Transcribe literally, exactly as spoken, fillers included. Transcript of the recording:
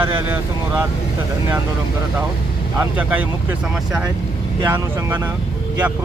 कार्यालयासमोर आज इथं धरणे आंदोलन करत आहोत. आमच्या काही मुख्य समस्या आहेत, त्या अनुषंगानं ज्या.